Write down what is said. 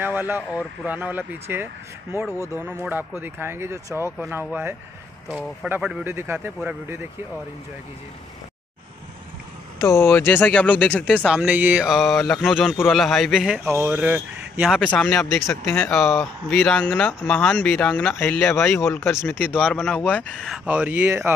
नया वाला और पुराना वाला पीछे है मोड़, वो दोनों मोड़ आपको दिखाएंगे जो चौक बना हुआ है। तो फटाफट वीडियो दिखाते हैं, पूरा वीडियो देखिए और एंजॉय कीजिए। तो जैसा कि आप लोग देख सकते हैं सामने ये लखनऊ जौनपुर वाला हाईवे है और यहाँ पे सामने आप देख सकते हैं वीरांगना, महान वीरांगना अहिल्याबाई होलकर स्मृति द्वार बना हुआ है। और ये